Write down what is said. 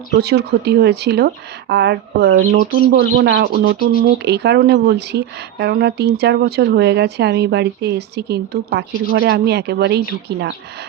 প্রচুর ক্ষতি হয়েছিল। আর নতুন বলবো না, নতুন মুখ এই কারণে বলছি, কেননা 3-4 বছর হয়ে গেছে আমি বাড়িতে এসেছি, কিন্তু পাখির ঘরে আমি একেবারেই ঢুকি না।